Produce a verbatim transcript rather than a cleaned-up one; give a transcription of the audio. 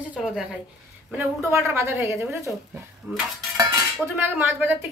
চলো দেখাই, মানে উল্টো পাল্টা বাজার হয়ে গেছে বুঝেছো। প্রথমে আগে মাছ বাজার থেকে।